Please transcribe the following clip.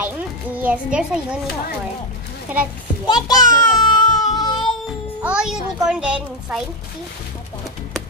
Yes, there's a unicorn. Cannot see it. Oh, unicorn then inside. See?